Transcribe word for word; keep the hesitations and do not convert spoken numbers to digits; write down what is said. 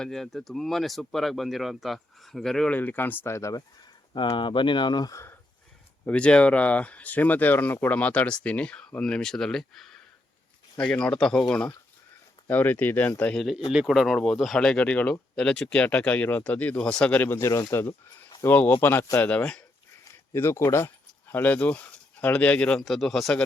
ಬಂದಿದಂತೆ ತುಂಬಾ ಸೂಪರಾಗಿ ಬಂದಿರುವಂಥ ಗರಿಗಳು ಇಲ್ಲಿ ಕಾಣಿಸ್ತಾ ಇದ್ದಾವೆ. ಆ, ಬನ್ನಿ, ನಾನು ವಿಜಯ್ ಅವರ ಶ್ರೀಮತಿಯವರನ್ನು ಕೂಡ ಮಾತಾಡಿಸ್ತೀನಿ ಒಂದು ನಿಮಿಷದಲ್ಲಿ. ಹಾಗೆ ನೋಡ್ತಾ ಹೋಗೋಣ ಯಾವ ರೀತಿ ಇದೆ ಅಂತ ಹೇಳಿ. ಇಲ್ಲಿ ಕೂಡ ನೋಡ್ಬೋದು, ಹಳೆ ಗರಿಗಳು ಎಲೆ ಚುಕ್ಕಿ ಅಟ್ಯಾಕ್ ಆಗಿರುವಂಥದ್ದು. ಇದು ಹೊಸ ಗರಿ ಬಂದಿರುವಂಥದ್ದು, ಇವಾಗ ಓಪನ್ ಆಗ್ತಾ ಇದ್ದಾವೆ. ಇದು ಕೂಡ ಹಳೆದು ಹಳದಿಯಾಗಿರುವಂಥದ್ದು, ಹೊಸ ಗರಿ.